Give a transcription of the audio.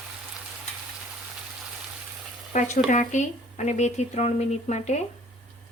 પાછું ઢાંકી અને 2થી 3 મિનિટ માટે.